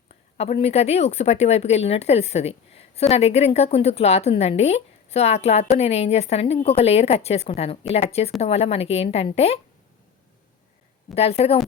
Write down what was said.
అప్పుడు మీకు అది ఉక్సు పట్టి వైపుకి వెళ్ళినట్టు తెలుస్తుంది. సో నా దగ్గర ఇంకా కొంచెం క్లాత్ ఉందండి. సో ఆ క్లాత్తో నేను ఏం చేస్తానంటే ఇంకొక లేయర్ కట్ చేసుకుంటాను. ఇలా కట్ చేసుకోవడం వల్ల మనకి ఏంటంటే దలసరిగా.